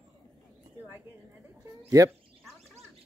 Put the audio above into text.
Do I get another turn? Yep. How come?